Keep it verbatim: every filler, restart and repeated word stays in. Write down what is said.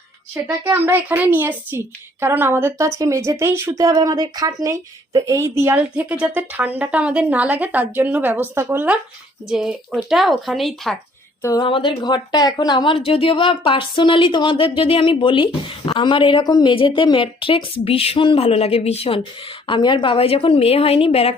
সেটাকে আমরা এখানে নিয়ে এসেছি, কারণ আমাদের তো আজকে মেঝেতেই শুতে হবে, আমাদের খাট নেই। তো এই দেয়াল থেকে যাতে ঠান্ডাটা আমাদের না লাগে তার জন্য ব্যবস্থা করলাম যে ওইটা ওখানেই থাক। তো আমাদের ঘরটা এখন আমার যদিও বা পার্সোনালি তোমাদের যদি আমি বলি, আমার এরকম মেঝেতে ম্যাট্রিক্স ভীষণ ভালো লাগে, ভীষণ। আমি আর বাবাই যখন মেয়ে হয়নি ব্যারাক।